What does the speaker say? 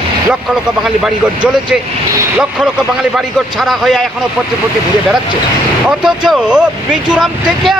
লক্ষ লক্ষ বাঙালি বাড়িঘর জ্বলেছে, লক্ষ লক্ষ বাঙালি বাড়িঘর ছাড়া হয়ে এখনো পথে পথে ঘুরে বেড়াচ্ছে। অথচ মিজোরাম থেকে।